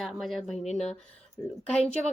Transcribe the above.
माझ्या बहिणीनं काहींच्या.